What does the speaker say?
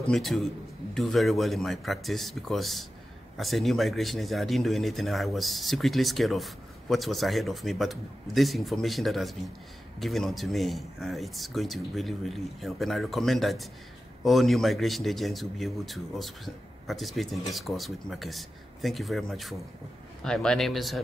Me to do very well in my practice, because as a new migration agent, I didn't do anything. I was secretly scared of what was ahead of me. But this information that has been given onto me, it's going to really, really help. And I recommend that all new migration agents will be able to also participate in this course with Marcus. Thank you very much for. Hi, my name is